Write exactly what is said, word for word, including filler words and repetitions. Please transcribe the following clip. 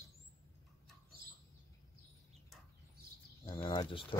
And then I just took